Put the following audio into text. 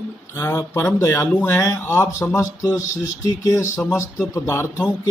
परम दयालु हैं। आप समस्त सृष्टि के समस्त पदार्थों के।